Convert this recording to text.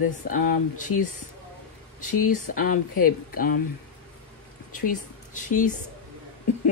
This cheese cake, cheese.